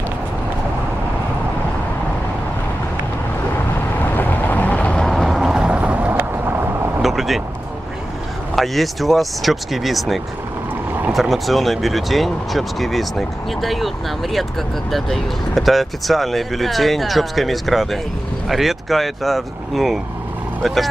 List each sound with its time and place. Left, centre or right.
4.2 s vehicle: left
5.0 s vehicle: centre; by 6.5 s right
7.0 s vehicle: centre
8.5 s speech: centre